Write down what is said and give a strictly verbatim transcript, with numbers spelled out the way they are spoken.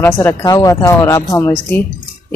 थोड़ा सा रखा हुआ था और अब हम इसकी।